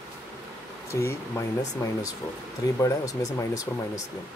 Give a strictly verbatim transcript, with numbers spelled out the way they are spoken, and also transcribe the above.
Three minus minus four, three बड़ा है उसमें से minus four minus किया।